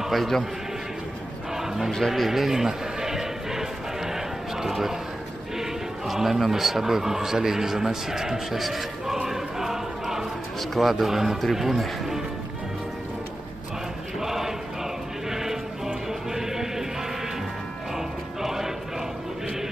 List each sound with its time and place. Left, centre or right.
0.1 s speech: centre
2.0 s a sound: centre
5.6 s speech: centre
8.5 s speech: centre
9.0 s choir: centre
10.7 s speech: centre
14.2 s chant: centre
15.2 s sheep: centre
16.1 s music: centre
17.9 s music: centre